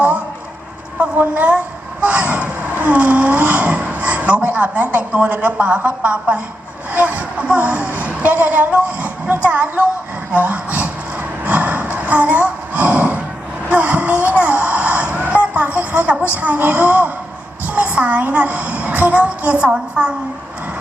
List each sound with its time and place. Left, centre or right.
0.9 s a woman's voice: right
10.3 s a sound: right
16.2 s a woman's voice: right